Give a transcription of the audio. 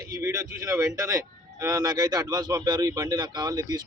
ఈ వీడియో చూసిన వెంటనే నాకైతే అడ్వాన్స్ పంపారు. ఈ బండి నాకు కావాలి, తీసుకు.